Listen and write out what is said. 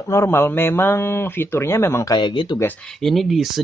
Normal memang fiturnya memang kayak gitu guys. Ini.